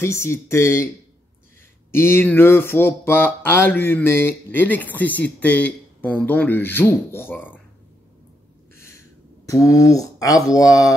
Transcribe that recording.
Il ne faut pas allumer l'électricité pendant le jour pour avoir.